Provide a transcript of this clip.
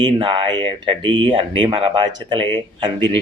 నా ఏమిటండి, అన్నీ మన బాధ్యతలే అంది.